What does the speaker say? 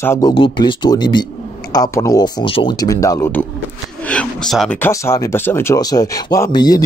Saa Google Play Store ni bi app no wɔ phone so, wontumi download. Saa meka saa, mepɛ sɛ mekyerɛ sɛ woamɛyɛ.